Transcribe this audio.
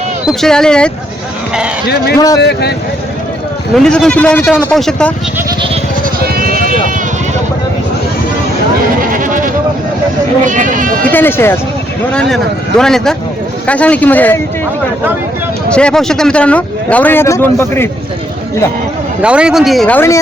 खूप शेळ्या आलेल्या आहेत. तुम्हाला मेंढीचं पण पिल्लू आहे मित्रांनो, पाहू शकता. किती आणले शेळ्या आज? दोन आणले ना. दोन आणलेत का? काय सांगली किंमत आहे? शेळ्या पाहू शकता मित्रांनो. गावराणी आहेत ना? दोन बकरी. गावराणी कोणती आहे? गावराणी.